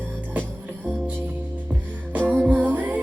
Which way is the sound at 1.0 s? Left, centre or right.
Right.